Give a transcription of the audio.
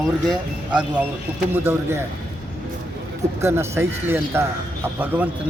ಅವ್ರಿಗೆ ಹಾಗೂ ಅವ್ರ ಕುಟುಂಬದವ್ರಿಗೆ ದುಃಖನ ಸಹಿಸಲಿ ಅಂತ ಆ ಭಗವಂತನ.